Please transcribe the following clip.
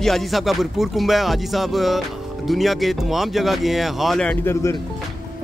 जी हाजी साहब का भरपूर कुंभ है। हाजी साहब दुनिया के तमाम जगह गए हैं, हॉलैंड इधर उधर।